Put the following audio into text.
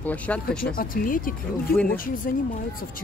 Площадка. Хочу отметить, люди очень занимаются.